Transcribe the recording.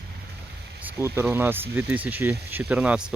Скутер у нас 2014.